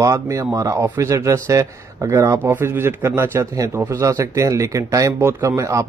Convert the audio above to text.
में हमारा office address है, अगर आप ऑफिस विजिट करना चाहते हैं तो ऑफिस आ सकते हैं, लेकिन टाइम बहुत कम है, आप।